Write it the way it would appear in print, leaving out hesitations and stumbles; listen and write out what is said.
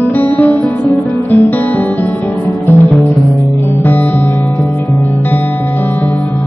(no speech)